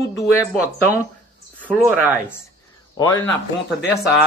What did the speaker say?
Tudo é botão florais. Olha na ponta dessa